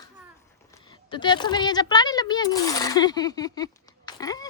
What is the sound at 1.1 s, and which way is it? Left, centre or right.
Speech, centre.